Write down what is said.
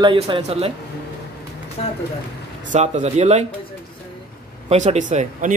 यो साइलेन्सरलाई 7000। 7000। यसलाई 6500। अनि।